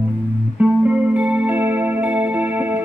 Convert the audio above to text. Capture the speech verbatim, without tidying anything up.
(no speech)